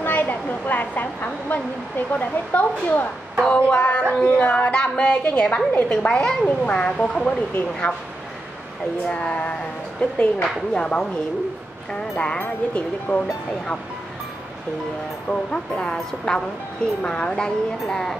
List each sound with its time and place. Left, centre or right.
0.0 s a sound: left
3.4 s speech: centre
9.0 s speech: centre
15.2 s speech: centre